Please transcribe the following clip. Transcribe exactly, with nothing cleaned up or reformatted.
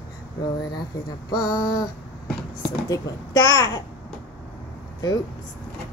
Roll it up in a ball. Something like that. Oops.